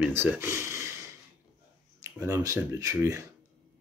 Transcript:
Mean say, when I'm 73.